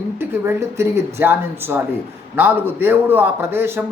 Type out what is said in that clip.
ఇంటికి వెళ్ళి తిరిగి ధ్యానించాలి. 4, దేవుడు ఆ ప్రదేశంలో.